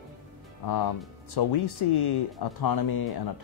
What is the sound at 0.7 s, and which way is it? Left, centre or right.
Speech, left.